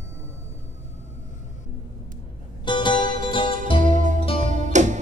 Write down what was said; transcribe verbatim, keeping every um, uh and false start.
(no speech)